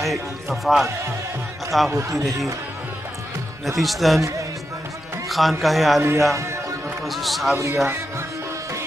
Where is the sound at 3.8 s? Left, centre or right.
Centre.